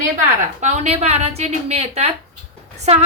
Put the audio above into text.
12.75, 11.75चे निम्मे येतात 6.